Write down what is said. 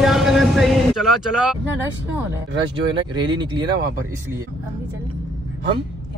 चला चला। इतना रश क्यों हो रहा है? रश जो है ना, रैली निकली है ना वहाँ पर, इसलिए। हम भी चलें? हम?